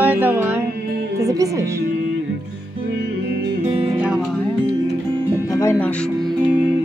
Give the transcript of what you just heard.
Давай. Ты записываешь? Давай. Давай нашу.